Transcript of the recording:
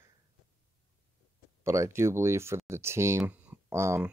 But I do believe for the team,